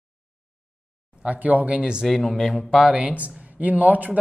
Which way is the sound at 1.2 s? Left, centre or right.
Right.